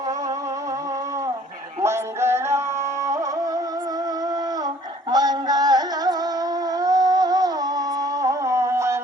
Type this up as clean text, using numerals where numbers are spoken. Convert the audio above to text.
మంగళం మంగళం.